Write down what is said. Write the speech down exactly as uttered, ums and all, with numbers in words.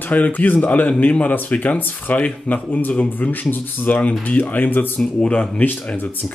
Teile, die sind alle entnehmbar, dass wir ganz frei nach unseren Wünschen sozusagen die einsetzen oder nicht einsetzen können.